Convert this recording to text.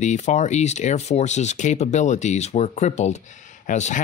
The Far East Air Force's capabilities were crippled as